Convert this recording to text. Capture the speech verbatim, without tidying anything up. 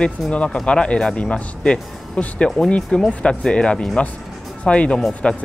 列の中から選びまして、そしてお肉もふたつ選びます。サイドもふたつ。